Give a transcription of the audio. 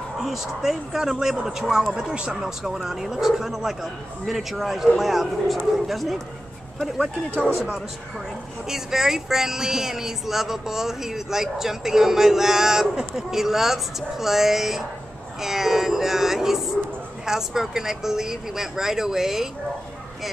They've got him labeled a Chihuahua, but there's something else going on. He looks kind of like a miniaturized lab or something, doesn't he? What can you tell us about us, Corrine? He's very friendly and he's lovable. He liked jumping on my lap. He loves to play, and he's housebroken, I believe. He went right away.